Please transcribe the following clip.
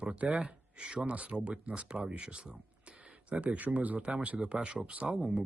Про те, що нас робить насправді щасливим. Знаєте, якщо ми звертаємося до першого псалму, ми